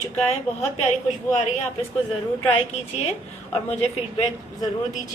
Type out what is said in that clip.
चुका है, बहुत प्यारी खुशबू आ रही है। आप इसको ज़रूर ट्राई कीजिए और मुझे फीडबैक ज़रूर दीजिए।